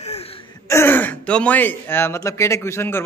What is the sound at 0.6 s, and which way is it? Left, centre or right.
Speech, centre.